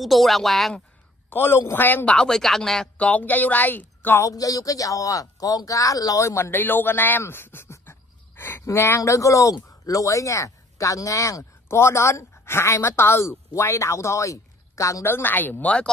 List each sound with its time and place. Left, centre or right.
0.0 s speech: centre
1.3 s speech: left
2.0 s speech: centre
3.1 s speech: centre
4.2 s speech: left
6.2 s speech: left
15.0 s speech: left